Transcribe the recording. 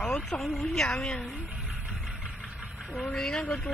窗户下面，我离那个。